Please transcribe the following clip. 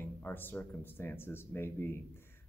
Our circumstances may be.